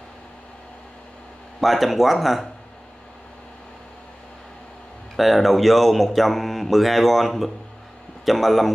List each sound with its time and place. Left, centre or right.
1.6 s speech: centre
5.1 s speech: centre